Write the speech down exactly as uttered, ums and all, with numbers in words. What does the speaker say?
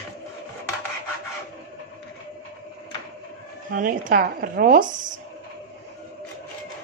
هنقطع الراس.